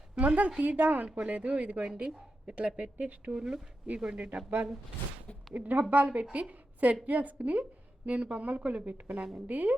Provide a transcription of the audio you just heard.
ముందర తీద్దాం అనుకోలేదు. ఇదిగోండి ఇట్లా పెట్టి స్టూళ్ళు, ఇదిగోండి డబ్బాలు పెట్టి సెట్ చేసుకుని నేను బొమ్మల కొలువు పెట్టుకున్నానండి.